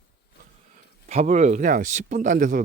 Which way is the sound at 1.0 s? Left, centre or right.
Right.